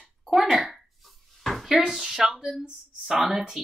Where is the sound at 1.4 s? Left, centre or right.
Centre.